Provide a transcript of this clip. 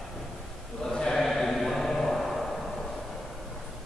So let's have you do one more.